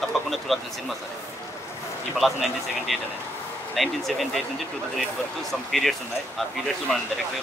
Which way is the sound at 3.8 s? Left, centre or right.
Centre.